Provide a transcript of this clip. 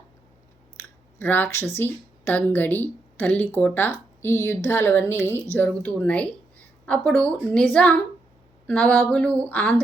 రాక్షసి, తంగడి, తల్లికోట ఈ యుద్ధాలన్నీ జరుగుతూ ఉన్నాయి. అప్పుడు నిజాం నవాబులు ఆంధ్ర.